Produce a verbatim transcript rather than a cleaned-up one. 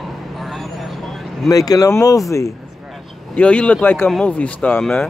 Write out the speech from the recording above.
Making a movie. Yo, you look like a movie star, man.